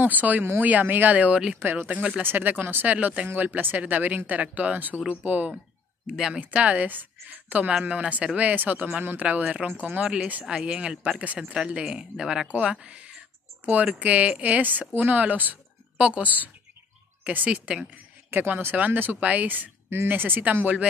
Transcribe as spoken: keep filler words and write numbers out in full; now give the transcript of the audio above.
Soy muy amiga de Orlis, pero tengo el placer de conocerlo, tengo el placer de haber interactuado en su grupo de amistades, tomarme una cerveza o tomarme un trago de ron con Orlis ahí en el Parque Central de, de Baracoa, porque es uno de los pocos que existen que cuando se van de su país necesitan volver.